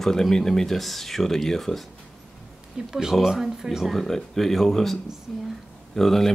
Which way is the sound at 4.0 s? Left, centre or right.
Centre.